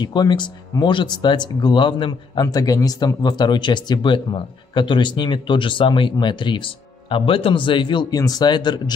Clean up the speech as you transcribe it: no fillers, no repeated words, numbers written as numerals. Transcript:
Comics, может стать главным антагонистом во второй части Бэтмена, которую снимет тот же самый Мэтт Ривз. Об этом заявил инсайдер.